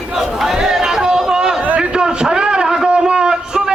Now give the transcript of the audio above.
ডিপজল সাহেবের আগমন।